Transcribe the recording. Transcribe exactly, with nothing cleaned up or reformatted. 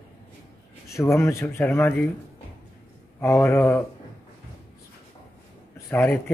शुभम शर्मा जी और सारे।